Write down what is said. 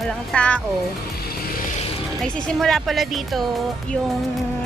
Walang tao. Nagsisimula pala dito yung